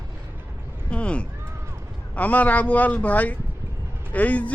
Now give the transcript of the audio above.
আমার আবুয়াল ভাই এই যে।